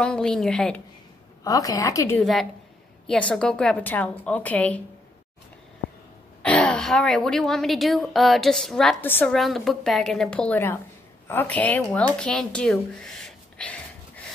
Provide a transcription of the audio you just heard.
Strongly in your head. Okay, I could do that. Yeah, so go grab a towel. Okay. Alright, what do you want me to do? Just wrap this around the book bag and then pull it out. Okay, well, can't do.